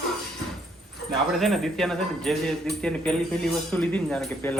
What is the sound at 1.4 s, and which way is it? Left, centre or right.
Speech, centre.